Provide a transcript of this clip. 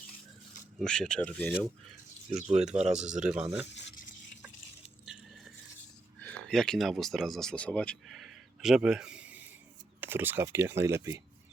Już się czerwienią. Już były dwa razy zrywane. Jaki nawóz teraz zastosować, żeby te truskawki jak najlepiej